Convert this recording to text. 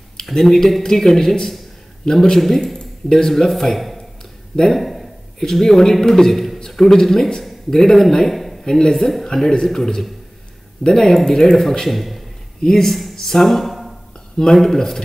Then we take three conditions. Number should be divisible of 5. Then it should be only 2 digit. So 2 digit means greater than 9 and less than 100 is a 2 digit. Then I have derived a function is sum multiple of 3.